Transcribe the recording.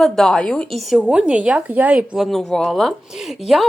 Складаю, і сьогодні, як я і планувала, я